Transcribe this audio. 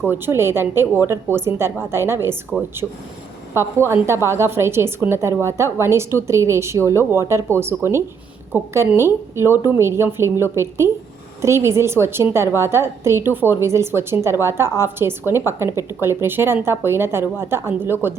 లేదంటే వాటర్ పోసిన తర్వాత అయినా వేసుకోవచ్చు. పప్పు అంతా బాగా ఫ్రై చేసుకున్న తర్వాత 1:3 రేషియోలో వాటర్ పోసుకొని కుక్కర్ని లో టు మీడియం ఫ్లేమ్లో పెట్టి 3 విజిల్స్ వచ్చిన తర్వాత, 3 to 4 whistles వచ్చిన తర్వాత ఆఫ్ చేసుకొని పక్కన పెట్టుకోవాలి. ప్రెషర్ అంతా పోయిన తర్వాత అందులో కొద్ది.